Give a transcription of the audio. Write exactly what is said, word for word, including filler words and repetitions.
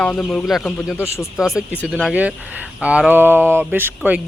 আমাদের মুরগিগুলো এখন পর্যন্ত সুস্থ আছে। কিছুদিন আগে আরও বেশ কয়েক।